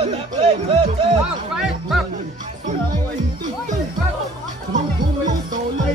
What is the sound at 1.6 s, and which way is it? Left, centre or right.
Music, centre.